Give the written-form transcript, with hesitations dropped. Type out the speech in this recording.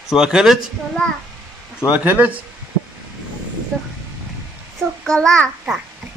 شو أكلت؟ شو أكلت؟ شوكولاتة.